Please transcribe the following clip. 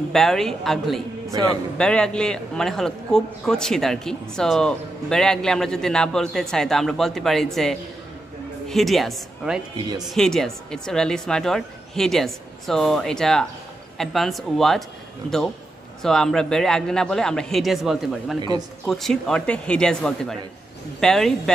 Very ugly. So very ugly মানে হলো খুব কুৎসিত আর কি। So very ugly আমরা যদি না বলতে চাই, তো আমরা বলতে পারি যে hideous, right? Hideous. Hideous, it's really smart word, hideous. So এটা অ্যাডভান্স ওয়ার্ড দো। সো আমরা ভেরি আগলি না বলে আমরা হিডিয়াস বলতে পারি, মানে খুব কুৎসিত অর্থে হিডিয়াস বলতে পারি। ভেরি।